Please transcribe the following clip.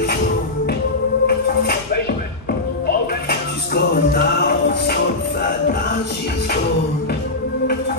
She's going down, so fat now she's gone.